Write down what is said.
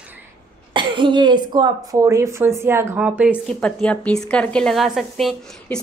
ये इसको आप फोड़े फुंसिया घाव पे इसकी पत्तियां पीस करके लगा सकते हैं।